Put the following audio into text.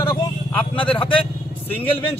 রাখুন, আপনাদের হাতে সিঙ্গেল বেঞ্চ।